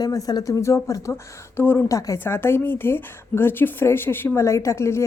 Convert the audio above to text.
मसाला तुम्ही जो वापरतो तो वरून टाकायचा. आता मी इथे घरची फ्रेश अशी मलाई टाकलेली.